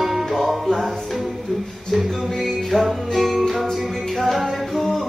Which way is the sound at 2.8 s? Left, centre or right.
Centre.